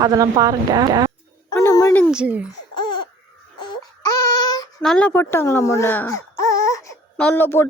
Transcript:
அதெல்லாம் பாருங்கள். ஆனால் முடிஞ்சு நல்லா போட்டாங்களா முன்ன? நல்லா போட்டு.